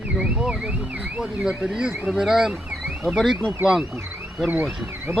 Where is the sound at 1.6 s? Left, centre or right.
Centre.